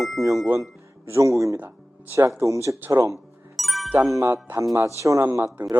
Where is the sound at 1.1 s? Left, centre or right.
Right.